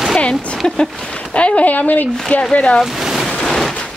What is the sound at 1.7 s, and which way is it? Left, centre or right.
Speech, left.